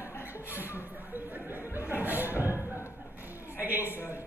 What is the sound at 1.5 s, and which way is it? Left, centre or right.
Music, right.